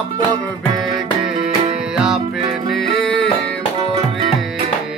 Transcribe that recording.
পড়বে গে আপনি মরে।